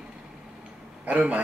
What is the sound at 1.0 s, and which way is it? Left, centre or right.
Speech, right.